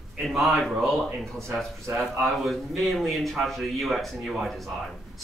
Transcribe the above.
In my role in Conserve to Preserve, I was mainly in charge of the UX and UI design.